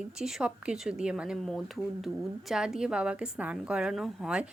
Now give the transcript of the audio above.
যে সব কিছু দিয়ে, মানে মধু, দুধ, যা দিয়ে বাবাকে স্নান করানো হয়।